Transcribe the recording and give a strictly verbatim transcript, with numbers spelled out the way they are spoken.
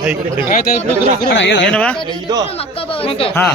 ಏನವ? ನಮ್ಮ ಅಕ್ಕ. ಹಾ.